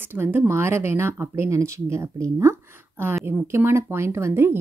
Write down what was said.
வந்து மாற வேணாம் அப்படின்னு நினச்சிங்க அப்படின்னா முக்கியமான பாயிண்ட் வந்து.